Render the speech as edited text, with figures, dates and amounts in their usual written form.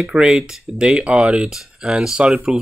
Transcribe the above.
Rate, day audit, and SolidProof